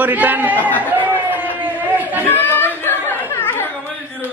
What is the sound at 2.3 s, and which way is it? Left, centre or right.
Chatter, left.